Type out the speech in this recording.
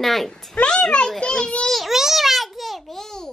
Night. Me, TV.